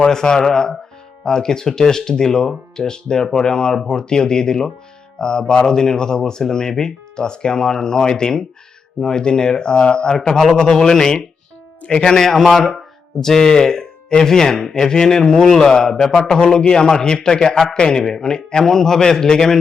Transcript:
পরে স্যার কিছু টেস্ট দিল, টেস্ট দেওয়ার পরে আমার ভর্তিও দিয়ে দিল। 12 দিনের কথা বলছিল মেবি, তো আজকে আমার 9 দিন। 9 দিনের আরেকটা ভালো কথা বলে নেই, এখানে আমার যে এভিএন এর মূল ব্যাপারটা হলো গিয়ে আমার হিপটাকে আটকায় নেবে, মানে এমন ভাবে লিগামেন্ট।